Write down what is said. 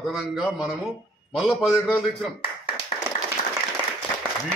అదనంగా మనము మళ్ళా 10 ఎకరాలు తెచ్చినాం.